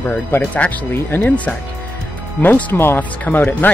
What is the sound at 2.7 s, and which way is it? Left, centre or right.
Speech, left.